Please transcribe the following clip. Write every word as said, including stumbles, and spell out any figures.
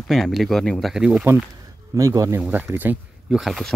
हामीले गर्ने हुँदाखेरि, ओपनमै गर्ने हुँदाखेरि चाहिँ यो खालको।